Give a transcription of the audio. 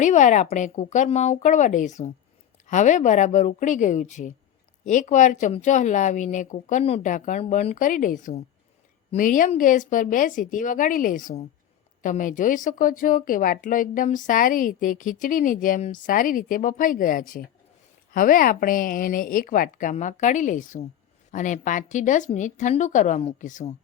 થોડીવાર આપણે કુકરમાં ઉકળવા દઈશું. હવે બરાબર ઉકળી ગયું છે. એકવાર ચમચો હલાવીને કુકરનું ઢાંકણ બંધ કરી દઈશું. મીડિયમ ગેસ પર 2 સીટી વગાડી લઈશું. તમે જોઈ શકો છો કે વાટલો એકદમ સારી રીતે ખીચડીની જેમ સારી રીતે બફાઈ ગયા છે. હવે આપણે એને એક વાટકામાં કાઢી લઈશું અને 5થી 10 મિનિટ ઠંડુ કરવા મૂકીશું.